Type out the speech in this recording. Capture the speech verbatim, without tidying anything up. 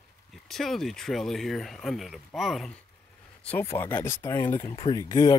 utility trailer here under the bottom. So far, I got this thing looking pretty good.